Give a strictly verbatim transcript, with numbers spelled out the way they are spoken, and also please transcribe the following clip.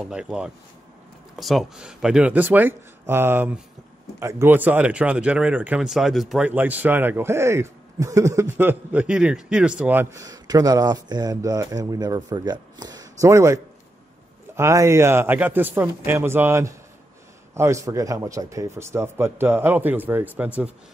Night long. So by doing it this way, um, I go outside, I turn on the generator, I come inside, this bright lights shine, I go, hey, the, the heater, heater's still on, turn that off, and, uh, and we never forget. So anyway, I, uh, I got this from Amazon. I always forget how much I pay for stuff, but, uh, I don't think it was very expensive.